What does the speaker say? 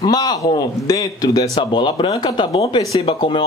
Marrom dentro dessa bola branca, tá bom? Perceba como é